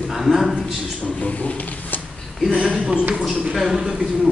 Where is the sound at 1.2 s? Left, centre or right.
Left.